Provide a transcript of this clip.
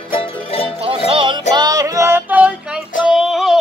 Pasa alpargata y calzón.